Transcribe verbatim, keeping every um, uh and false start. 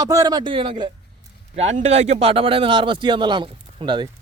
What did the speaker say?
ലാഭകരമായിട്ട് ചെയ്യണമെങ്കിൽ രണ്ട് കൈക്കും പടപടയെന്ന് ഹാർവെസ്റ്റ് ചെയ്യുക എന്നുള്ളതാണ്. ഉണ്ടാതെ.